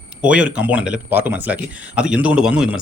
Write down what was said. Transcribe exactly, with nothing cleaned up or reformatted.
പോയ ഒരു കമ്പോണന്റ് അല്ലെങ്കിൽ പാർട്ട് മനസ്സിലാക്കി അത് എന്തുകൊണ്ട് വന്നു എന്ന്.